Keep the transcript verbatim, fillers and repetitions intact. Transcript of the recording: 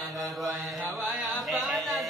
Hawaya.